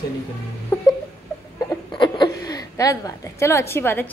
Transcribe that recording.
गलत बात है। चलो अच्छी बात है।